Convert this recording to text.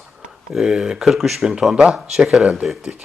43 bin ton da şeker elde ettik.